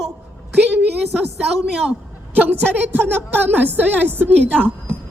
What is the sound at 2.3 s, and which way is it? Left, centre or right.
A woman's voice, right.